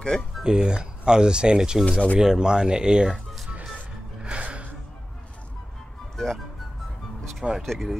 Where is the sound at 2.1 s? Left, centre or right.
Centre.